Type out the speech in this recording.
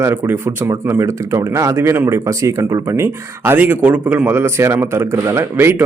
இருக்கக்கூடிய ஃபுட்ஸை மட்டும் நம்ம எடுத்துக்கிட்டோம் அப்படின்னா அதுவே நம்மளுடைய பசியை கண்ட்ரோல் பண்ணி அதிக கொழுப்புகள் முதல்ல சேராமல் தடுக்கிறதால வெயிட்.